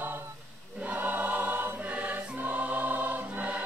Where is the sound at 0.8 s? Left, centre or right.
Right.